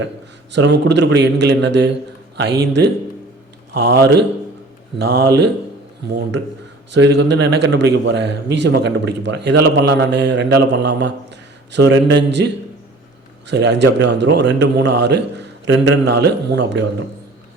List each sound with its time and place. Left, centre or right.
0.5 s a man's voice: right
4.0 s a man's voice: right
6.9 s a man's voice: right
13.5 s a man's voice: right